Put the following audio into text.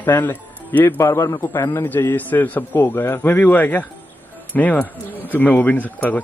पहन ले। ये बार बार मेरे को पहनना नहीं चाहिए, इससे सबको होगा यार। तुम्हें भी हुआ है क्या? नहीं हुआ? तुम्हें हो भी नहीं सकता कुछ।